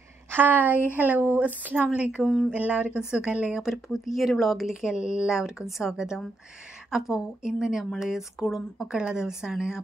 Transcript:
Hi, hello, അസ്സലാമു അലൈക്കും. എല്ലാവർക്കും സുഖമല്ലേ? അപ്പോൾ ഒരു പുതിയൊരു വ്ളോഗിലേക്ക് എല്ലാവർക്കും സ്വാഗതം. അപ്പോൾ ഇന്ന് നമ്മൾ സ്കൂളും ഒക്കെ ഉള്ള ദിവസമാണ്.